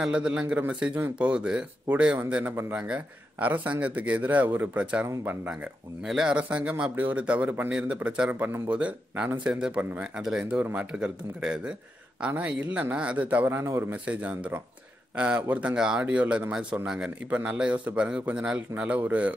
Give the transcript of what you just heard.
நல்லது இல்லைங்கிற மெசேஜும் போகுது. கூட வந்து என்ன பண்ணுறாங்க, அரசாங்கத்துக்கு எதிராக ஒரு பிரச்சாரமும் பண்ணுறாங்க. உண்மையிலே அரசாங்கம் அப்படி ஒரு தவறு பண்ணியிருந்து பிரச்சாரம் பண்ணும்போது நானும் சேர்ந்தே பண்ணுவேன், அதில் எந்த ஒரு மாற்று கருத்தும் கிடையாது. ஆனால் இல்லைன்னா அது தவறான ஒரு மெசேஜாக வந்துடும். ஒருத்தங்க ஆடியோவில் இந்த மாதிரி சொன்னாங்கன்னு இப்போ நல்லா யோசித்து பாருங்கள். கொஞ்ச நாளுக்கு முன்னால் ஒரு